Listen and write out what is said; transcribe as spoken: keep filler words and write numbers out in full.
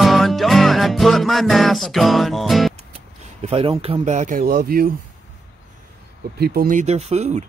On, and I put my mask on. If I don't come back, I love you. But people need their food.